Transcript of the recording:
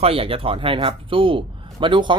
ค่อยอยากจะถอนให้นะครับ สู้มาดูของ